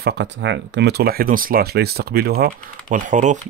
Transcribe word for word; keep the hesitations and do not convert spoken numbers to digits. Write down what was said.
فقط. كما تلاحظون slash لا يستقبلها والحروف.